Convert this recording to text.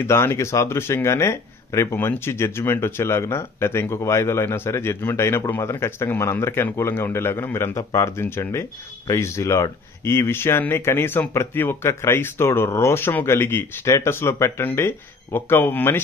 దానికి సాదృశ్యంగానే రేపు మంచి జడ్జిమెంట్ వచ్చేలాగున, లేకపోతే ఇంకొక వాయిదాలో అయినా సరే జడ్జిమెంట్ అయినప్పుడు మాత్రం ఖచ్చితంగా మనందరికీ అనుకూలంగా ఉండేలాగున మీరంతా ప్రార్థించండి. Praise the Lord. ఈ విషయాన్ని కనీసం ప్రతి ఒక్క క్రైస్తవుడు రోషము కలిగి స్టేటస్లో పెట్టండి. ఒక్క మనిషి.